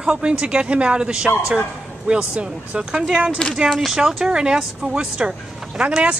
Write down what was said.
Hoping to get him out of the shelter real soon. So come down to the Downey shelter and ask for Worcester. And I'm going to ask